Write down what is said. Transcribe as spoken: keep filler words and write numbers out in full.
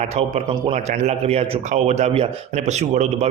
માથા ઉપર કંકુના ચાંદલા કર્યા, ચોખાઓ વધાવ્યા અને પછી ગળો દબાવી.